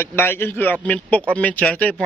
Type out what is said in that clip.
ដែកហ្នឹងគឺអត់មានពុកអត់មានច្រេះទេ។